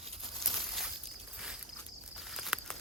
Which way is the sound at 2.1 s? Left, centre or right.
Centre.